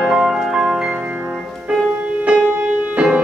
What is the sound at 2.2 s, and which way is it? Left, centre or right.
Music, centre.